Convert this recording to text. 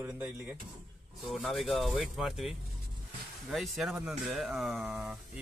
ಇಲ್ಲಿಗೆ. ಸೊ ನಾವೀಗ ವೆಯ್ಟ್ ಮಾಡ್ತೀವಿ ಗೈಸ್. ಏನಪ್ಪ ಅಂತಂದ್ರೆ ಈ